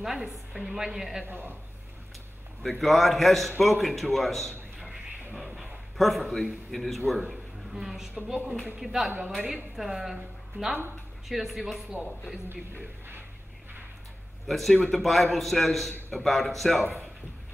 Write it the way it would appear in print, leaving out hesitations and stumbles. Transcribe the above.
Анализ понимания этого. That God has spoken to us perfectly in His Word. Что Бог, Он таки да, говорит нам через Его Слово, то есть Библию. Let's see what the Bible says about itself.